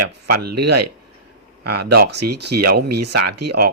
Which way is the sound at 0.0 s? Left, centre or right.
Right.